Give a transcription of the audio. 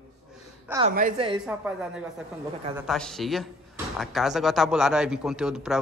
Ah, mas é isso, rapaziada. O negócio tá ficando louco, a casa tá cheia. A casa agora tá bolada, vai vir conteúdo pra